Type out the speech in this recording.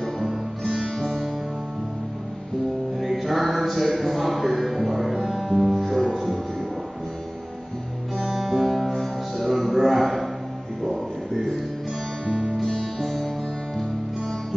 And he turned and said, "Come up here, boy. Show us what you are." I said, "I'm dry." He bought me a beer.